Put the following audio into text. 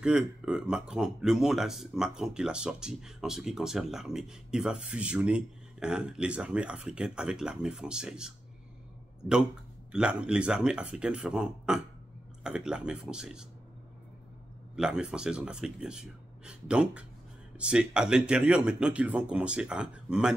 Que Macron, le mot là, Macron qu'il a sorti en ce qui concerne l'armée, il va fusionner, hein, les armées africaines avec l'armée française. Donc, les armées africaines feront un avec l'armée française. L'armée française en Afrique, bien sûr. Donc, c'est à l'intérieur maintenant qu'ils vont commencer à manier.